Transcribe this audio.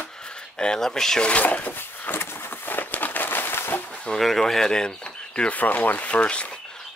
And let me show you. We're going to go ahead and do the front one first.